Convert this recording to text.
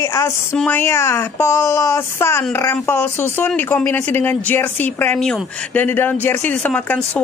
Asmaya polosan rempel susun dikombinasi dengan jersey premium, dan di dalam jersey disematkan